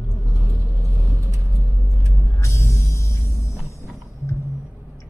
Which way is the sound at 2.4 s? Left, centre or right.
Left.